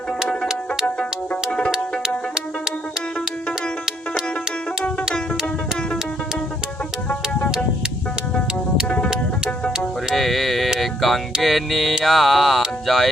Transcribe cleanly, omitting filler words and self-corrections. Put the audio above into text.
রে গাঙ্গে নিয়া যায়।